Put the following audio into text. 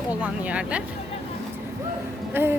Olan yerler.